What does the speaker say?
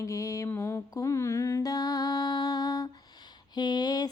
Mukunda. ಹೇ.